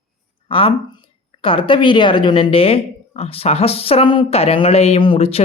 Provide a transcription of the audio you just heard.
ആ കാർത്തവീര്യാർജുനന്റെ സഹസ്രം കരങ്ങളെയും മുറിച്ച്.